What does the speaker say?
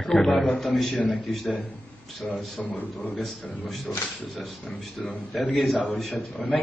Próbálgattam, és jönnek is, de szóval szomorú dolog, ez most rossz, ezt nem is tudom. De hát Gézával is, hát.